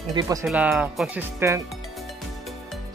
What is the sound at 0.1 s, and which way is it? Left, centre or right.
Speech, centre.